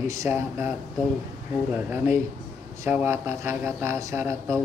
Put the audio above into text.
Isadato Murarani Sawa Tathagata Sarato.